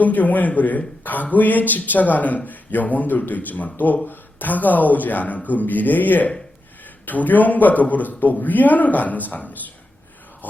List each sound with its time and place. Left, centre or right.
0.0 s a man's voice: left